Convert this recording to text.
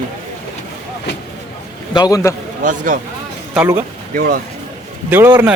गाव कोणतं? वासगाव. तालुका? देवळा. देवळावरून.